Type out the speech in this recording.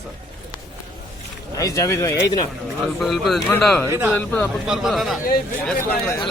వెళ్ళిపో.